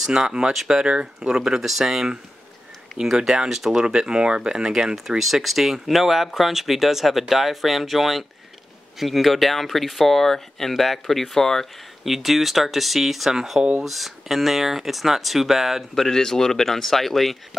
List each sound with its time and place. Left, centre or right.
0.0 s speech: centre
3.8 s speech: centre
12.0 s speech: centre
16.0 s speech: centre